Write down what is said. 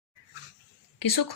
কিছুক্ষণ।